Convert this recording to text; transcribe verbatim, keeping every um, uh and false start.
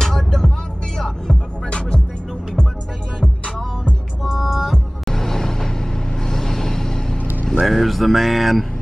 Of the mafia. Her friends wish they knew me, but they ain't the only one. There's the man.